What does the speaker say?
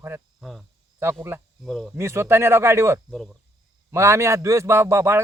दवाखान्यात चाकूरला. मी स्वतः नेला गाडीवर. मग आम्ही हा द्वेष बाळ.